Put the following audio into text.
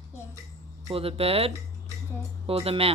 Yeah. Or the bird? Or the mouse?